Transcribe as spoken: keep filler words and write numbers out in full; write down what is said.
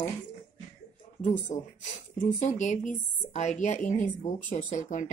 Rousseau. Rousseau gave his idea in his book Social Contract.